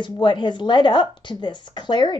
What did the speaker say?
What has led up to this clarity.